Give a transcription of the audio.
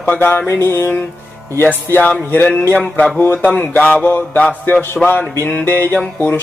पगामिनीं यस्यां हिरण्यं प्रभूतं गावो दास्योऽश्वान् विन्देयं।